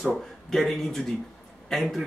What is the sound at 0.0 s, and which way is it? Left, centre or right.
Speech, centre.